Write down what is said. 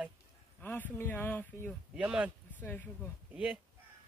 Half fi mi, half fi yuh. Yeah, man. So if yuh go. Yeah.